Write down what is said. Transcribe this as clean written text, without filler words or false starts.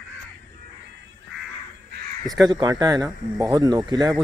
इसका जो कांटा है ना बहुत नोकीला है, वो।